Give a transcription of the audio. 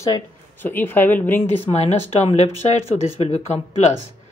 Side. So if I will bring this minus term left side, so this will become plus.